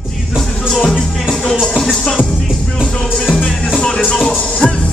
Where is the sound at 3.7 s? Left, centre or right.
Left.